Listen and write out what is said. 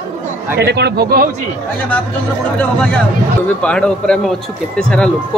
ଏଠି କ'ଣ ଭୋଗ ହଉଛି? ଏବେ ପାହାଡ଼ ଉପରେ ଆମେ ଅଛୁ, କେତେ ସାରା ଲୋକ।